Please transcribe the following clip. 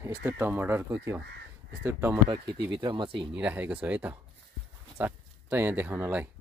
यस्तो टमाटरको के भन्छ, यस्तो टमाटर खेतीभित्र म चाहिँ हिँडिराखेको छु है त, चट्ट यहाँ देखाउनलाई।